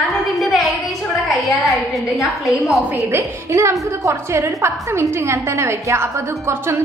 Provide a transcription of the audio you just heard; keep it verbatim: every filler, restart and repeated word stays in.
ഞാനിതിന്റെ ഏകദേശം ഇവിടെ കഴിയാനായിട്ടുണ്ട്. ഞാൻ ഫ്ലെയിം ഓഫ് ചെയ്ത് ഇനി നമുക്കിത് കുറച്ച് നേരം ഒരു പത്ത് മിനിറ്റ് ഇങ്ങനെ തന്നെ വെക്കാം. അപ്പൊ അത് കുറച്ചൊന്ന്